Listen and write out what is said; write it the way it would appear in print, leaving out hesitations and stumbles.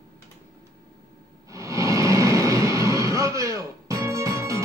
Rodeo.